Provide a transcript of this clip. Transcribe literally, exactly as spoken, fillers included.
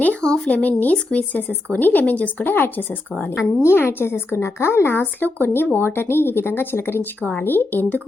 Half lemon ని squeeze చేసేసుకొని lemon juice కూడా యాడ్ చేసేసుకోవాలి. అన్ని యాడ్ చేసేసుకున్నాక లాస్ట్ లో కొన్ని వాటర్ ని ఈ విధంగా చిలకరించుకోవాలి. ఎందుకు?